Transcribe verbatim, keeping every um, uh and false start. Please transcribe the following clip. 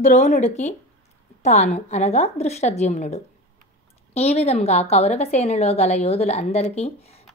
ద్రోణుడికి తాను అనగా దృష్టద్యుమ్నుడు. ఈ విధంగా కౌరవసేనలో గల యోధులందరికీ.